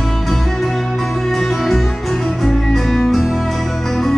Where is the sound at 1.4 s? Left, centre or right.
Centre.